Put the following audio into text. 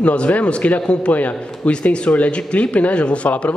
Nós vemos que ele acompanha o extensor LED Clip, né? Já vou falar para